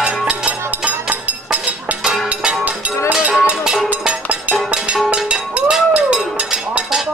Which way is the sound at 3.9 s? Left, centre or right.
Right.